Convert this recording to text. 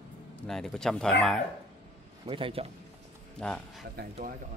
Này thì có chăm thoải mái. Mới thay chọn. Dạ. Đợt này cho chọn.